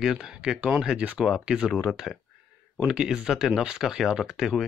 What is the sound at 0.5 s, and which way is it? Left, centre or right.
Speech, right.